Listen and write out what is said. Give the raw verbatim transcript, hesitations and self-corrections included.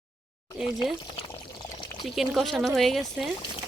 এই যে চিকেন কষানো হয়ে গেছে।